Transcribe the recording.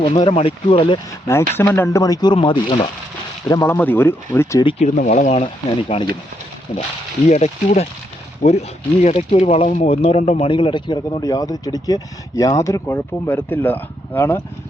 1.5 മണിക്കൂർ അല്ലെ മാക്സിമം 2 മണിക്കൂർ മതി. കണ്ടോ, ഇത്രയും വളം മതി. ഒരു ചെടിക്കിടുന്ന വളമാണ് ഞാൻ ഈ കാണിക്കുന്നത്. കണ്ടോ, ഈ ഇടയ്ക്കൂടെ ഒരു വളം ഒന്നോ രണ്ടോ മണികൾ ഇടയ്ക്ക് കിടക്കുന്നതുകൊണ്ട് യാതൊരു ചെടിക്ക് യാതൊരു കുഴപ്പവും വരത്തില്ല. അതാണ്.